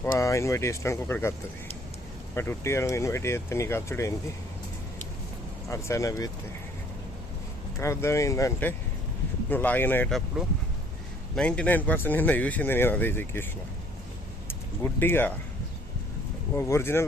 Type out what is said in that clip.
Invite చేసినానికి ఒకటికి వస్తుంది. But ఉట్టిగా నువ్వు ఇన్వైట్ చేస్తే నీకు వచ్చుడేంది? అటు సైన్ అప్ చేస్తే ఇక్కడ అర్థమైందంటే, నువ్వు లాగిన్ అయ్యేటప్పుడు 99% నిన్న చూసింది నేను అదే ఎడ్యుకేషన్ గుడ్డిగా ఒరిజినల్.